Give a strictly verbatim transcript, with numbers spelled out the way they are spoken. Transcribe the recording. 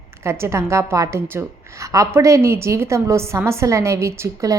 ఖచ్చితంగా పాటించు. అప్పుడే నీ జీవితంలో సమస్యలు అనేవి, చిక్కులు.